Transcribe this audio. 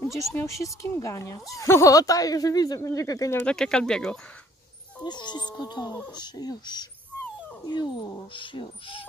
Będziesz miał się z kim ganiać. O, tak, już widzę, będzie go ganiał tak jak Albiego. Już wszystko dobrze, już. Już, już.